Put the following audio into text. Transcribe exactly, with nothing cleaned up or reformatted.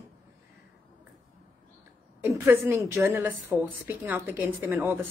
Imprisoning journalists for speaking out against them and all this.